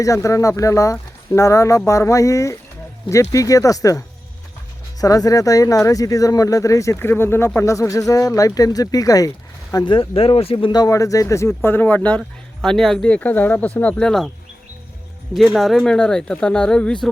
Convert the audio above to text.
अंतरानं आपल्याला नारळाला बारमाही जे पीक येत असतं, सरासरी आता हे नारळ शेती जर म्हटलं तर हे शेतकरी बंधूंना 50 वर्षाचं लाईफ टाईमचं पीक आहे आणि जर दरवर्षी बुंदा वाढत जाईल तशी उत्पादन वाढणार आणि अगदी एका झाडापासून आपल्याला जे नारळ मिळणार आहेत, आता नारळ 20.